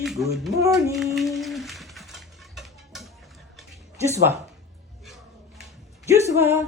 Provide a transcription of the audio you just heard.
Good morning. Joshua. Joshua.